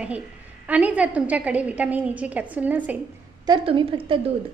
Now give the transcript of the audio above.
आहे. आणि जर तुमच्याकडे व्हिटॅमिन ईची कॅप्सूल नसेल तर तुम्ही फक्त दूध.